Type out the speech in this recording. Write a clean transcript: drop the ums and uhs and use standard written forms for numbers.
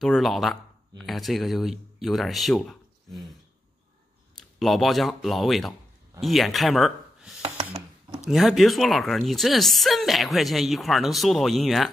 都是老的。哎，这个就有点锈了。老包浆，老味道，一眼开门。你还别说，老哥，你这300块钱一块能收到银元。